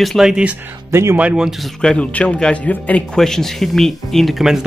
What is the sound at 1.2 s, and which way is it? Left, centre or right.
Speech, centre.